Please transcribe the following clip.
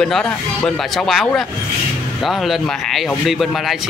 Bên đó đó, bên bà Sáu Báo đó. Đó, lên mà hại Hùng đi bên Malaysia.